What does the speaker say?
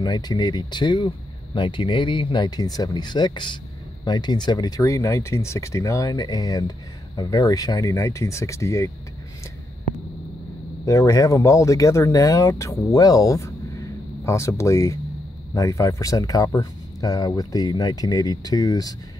1982, 1980, 1976, 1973, 1969, and a very shiny 1968. There we have them all together now, 12, possibly 95% copper, with the 1982s.